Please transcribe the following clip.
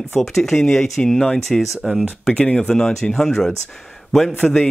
For particularly in the 1890s and beginning of the 1900s, went for the